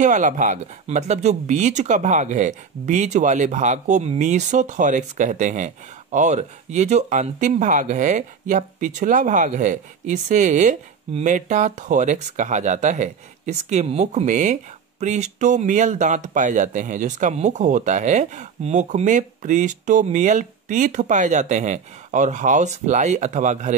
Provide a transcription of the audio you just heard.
वाला भाग मतलब जो बीच का भाग है, बीच वाले भाग को मीसोथोरेक्स कहते हैं। और ये जो अंतिम भाग है या पिछला भाग है इसे मेटाथोरेक्स कहा जाता है। इसके मुख में प्रीस्टोमियल दांत पाए जाते हैं। जो इसका मुख होता है, मुख में प्रीस्टोमियल टीथ पाए जाते हैं। और हाउस फ्लाई अथवा